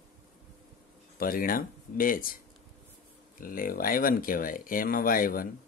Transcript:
પરિણામ બે છે, એટલે વાય વન કહેવાય. એમ વાય વન.